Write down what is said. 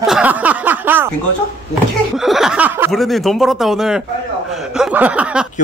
된 거죠? 오케이. 브레님 돈 벌었다 오늘. 빨리 와봐요.